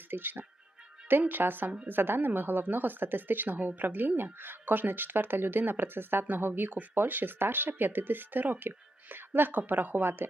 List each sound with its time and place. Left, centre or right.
0.1 s speech: right